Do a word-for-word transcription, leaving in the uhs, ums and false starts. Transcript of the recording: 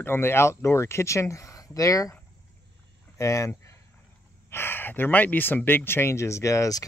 On the outdoor kitchen there, and there might be some big changes, guys.